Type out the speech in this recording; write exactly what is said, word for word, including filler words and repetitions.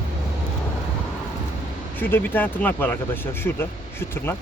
Şurada bir tane tırnak var arkadaşlar. Şurada. Şu tırnak.